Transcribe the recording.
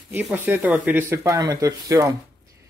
И после этого пересыпаем это все.